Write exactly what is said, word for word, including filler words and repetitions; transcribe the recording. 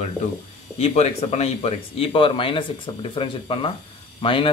To e power x பண்ணால் e power x, e power minus x differentiate பண்ணால் minus.